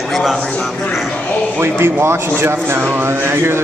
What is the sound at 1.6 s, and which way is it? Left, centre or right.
A man's voice, right.